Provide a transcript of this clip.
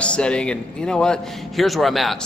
Setting, and you know what? Here's where I'm at.